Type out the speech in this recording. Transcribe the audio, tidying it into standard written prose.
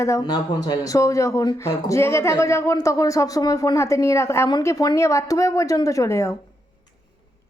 দাও। না, phone silent. শোও যখন, হ্যাঁ, জেগে থাকো যখন, তখন সব সময় ফোন হাতে নিয়ে রাখো, এমনকি ফোন নিয়ে বাথরুমে পর্যন্ত চলে যাও।